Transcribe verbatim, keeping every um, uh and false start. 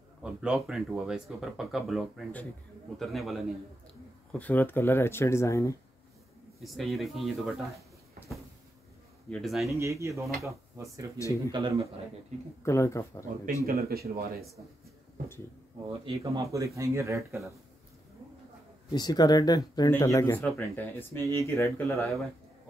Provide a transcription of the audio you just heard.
और block print हुआ हुआ है इसके ऊपर, पक्का ब्लॉक प्रिंट है, उतरने वाला नहीं है। खूबसूरत कलर है, अच्छे डिज़ाइन है इसका। ये देखें, ये दुपट्टा, ये डिजाइनिंग एक ही है दोनों का, बस सिर्फ ये देखें कलर में फर्क है, ठीक है, कलर का फर्क। और पिंक कलर का शलवार है इसका, ठीक। और एक हम आपको दिखाएंगे रेड कलर, इसी का रेड है, प्रिंट अलग है, दूसरा प्रिंट है इसमें, एक ही रेड कलर आया हुआ है।